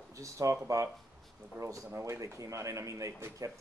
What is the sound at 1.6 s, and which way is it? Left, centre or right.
Speech, right.